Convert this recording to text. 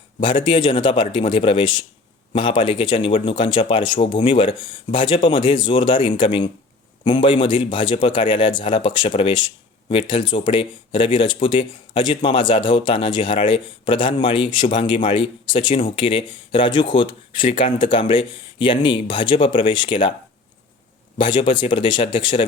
भारतीय जनता पार्टीमध्ये प्रवेश. महापालिकेच्या निवडणुकांच्या पार्श्वभूमीवर भाजपमध्ये जोरदार इन्कमिंग. मुंबईमधील भाजप कार्यालयात झाला पक्षप्रवेश. विठ्ठल चोपडे, रवी रजपुते, अजितमामा जाधव, तानाजी हराळे, प्रधान माळी, शुभांगी माळी, सचिन हुकिरे, राजू खोत, श्रीकांत कांबळे यांनी भाजप प्रवेश केला. भाजपचे प्रदेशाध्यक्ष.